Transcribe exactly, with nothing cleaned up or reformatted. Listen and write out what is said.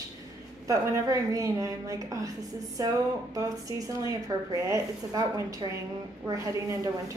But whenever I'm reading it, I'm like, oh, this is so both seasonally appropriate. It's about wintering. We're heading into winter.